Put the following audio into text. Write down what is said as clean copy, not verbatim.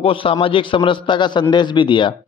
को सामाजिक समरसता का संदेश भी दिया।